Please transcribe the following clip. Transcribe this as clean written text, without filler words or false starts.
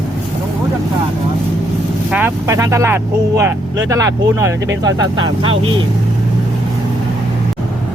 ลงรู้จักการเหรอ ครับ ไปทางตลาดภูอ่ะเลยตลาดภูหน่อยมันจะเป็นซอย33เข้าพี่